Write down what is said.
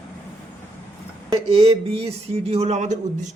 ABCD হলো আমাদের উদ্দিষ্ট।